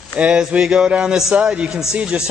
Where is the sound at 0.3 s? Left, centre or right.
Centre.